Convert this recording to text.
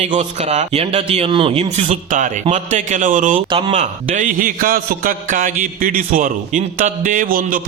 ಗೋಸ್ಕರ ಹೆಂಡತಿಯನ್ನು ಹಿಂಸಿಸುತ್ತಾರೆ. ಮತ್ತೆ ಕೆಲವರು ತಮ್ಮ ದೈಹಿಕ ಸುಖಕ್ಕಾಗಿ ಪೀಡಿಸುವರು. ಇಂಥದ್ದೇ ಒಂದು.